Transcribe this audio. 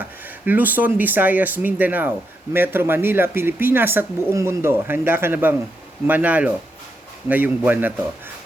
Luzon, Visayas, Mindanao, Metro Manila, Pilipinas at buong mundo. Handa ka na bang manalo ngayong buwan na to?